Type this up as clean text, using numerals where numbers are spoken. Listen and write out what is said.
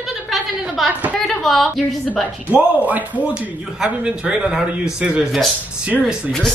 Put the present in the box. Third of all, you're just a butt cheek. Whoa, I told you, you haven't been trained on how to use scissors yet. Seriously, you're going to